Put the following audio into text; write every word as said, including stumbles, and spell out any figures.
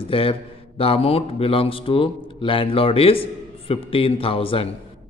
There. The amount belongs to landlord is fifteen thousand.